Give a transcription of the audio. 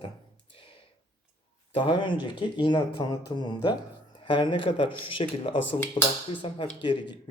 Daha önceki İNA tanıtımında her ne kadar şu şekilde asılıp bıraktıysam hep geri.